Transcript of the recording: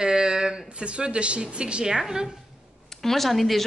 C'est sûr de chez Tigre Géant, là. Moi, j'en ai déjà.